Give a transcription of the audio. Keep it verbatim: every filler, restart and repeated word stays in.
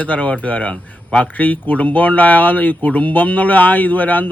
തറവാട്ടുകാരാണ്. പക്ഷേ ഈ കുടുംബം ഉണ്ടാകാതെ ഈ കുടുംബം എന്നുള്ള ആ ഇത് വരാൻ.